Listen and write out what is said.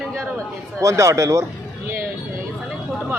Manager होते sir. कोणत्या हॉटेलवर? हे नाही, फुटबॉल.